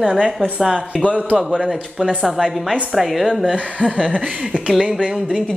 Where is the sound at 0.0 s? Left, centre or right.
Right.